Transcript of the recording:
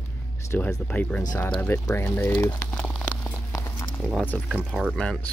Still has the paper inside of it, brand new. Lots of compartments.